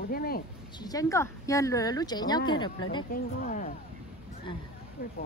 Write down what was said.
Chỉ chân có, giờ lúc trẻ nhau kia được rồi đấy.